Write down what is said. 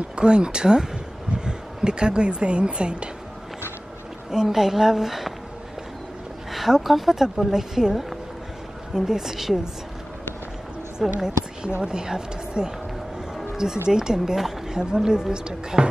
Going to the cargo is there inside, and I love how comfortable I feel in these shoes. So let's hear what they have to say. Juu sijaitembea, I've always used a car.